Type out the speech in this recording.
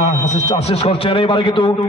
Assist করছেন। এবারে কিন্তু।